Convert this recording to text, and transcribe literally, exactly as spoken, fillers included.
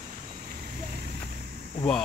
Wow.